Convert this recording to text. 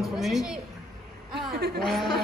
For me? Ah.